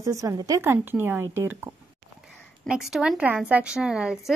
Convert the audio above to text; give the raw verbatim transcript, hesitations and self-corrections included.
Process வந்துட்டு continue ஆகிட்டே இருக்கும். Next one, transaction analysis.